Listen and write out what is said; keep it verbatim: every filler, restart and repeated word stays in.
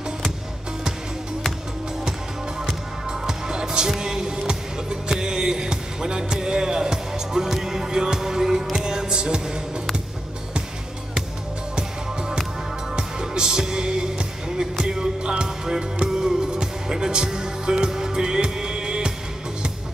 I dream of the day when I dare to believe you're the answer. When the shame and the guilt are removed, when the truth appears.